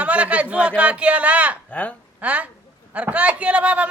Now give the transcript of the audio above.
मला काय झोका केला? हा? हा, अरे काय केलं बाबा?